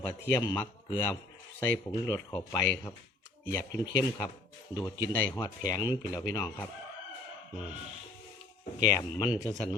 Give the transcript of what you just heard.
กระเทียมหมักเกลือใส่ผงชูรสเข้าไปครับเหยียบเข้มๆครับ ดูดกินได้ฮอดแผงมันไปแล้วพี่น้องครับ แก้มมันจังสัน